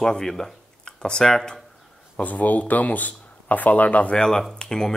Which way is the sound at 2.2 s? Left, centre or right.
Left.